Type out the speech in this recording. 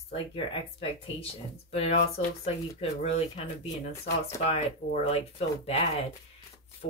Like your expectations, but it also looks like you could really kind of be in a soft spot or like feel bad for.